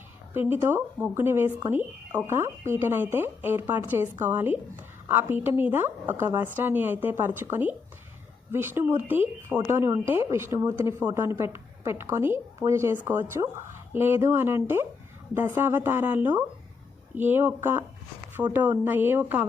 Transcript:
పిండితో ముగ్గుని వేసుకొని ఒక పీటనైతే ఏర్పాటు చేసుకోవాలి. ఆ పీట మీద ఒక వస్త్రాన్ని అయితే పరుచుకొని విష్ణుమూర్తి ఫోటోని ఉంటే విష్ణుమూర్తిని ఫోటోని పెట్టుకొని పూజ చేసుకోవచ్చు. లేదు అని అంటే దశావతారాల్లో ఏ ఒక్క ఫోటో ఉన్నా, ఏ ఒక్క